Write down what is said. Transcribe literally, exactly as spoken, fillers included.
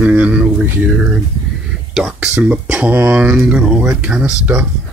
In over here, and ducks in the pond and all that kind of stuff.